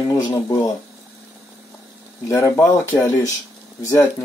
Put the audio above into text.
Нужно было для рыбалки, а лишь взять.